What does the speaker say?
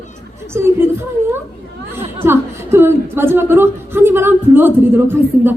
신랑님 그래도 사랑해요. 자, 그럼 마지막으로 하니바람 불러드리도록 하겠습니다.